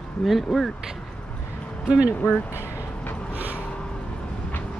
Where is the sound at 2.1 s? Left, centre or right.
Left.